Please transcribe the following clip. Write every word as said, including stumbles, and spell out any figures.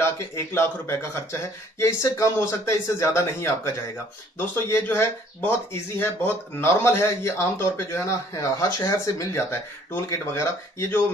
के एक लाख रुपए का खर्चा है। ये इससे कम हो सकता है, इससे ज्यादा नहीं आपका जाएगा। दोस्तों ये जो है बहुत इजी है, बहुत नॉर्मल है, ये आमतौर पे जो है ना हर शहर से मिल जाता है टूल किट वगैरह। ये जो।